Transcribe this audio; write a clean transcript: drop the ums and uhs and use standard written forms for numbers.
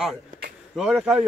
Doğru.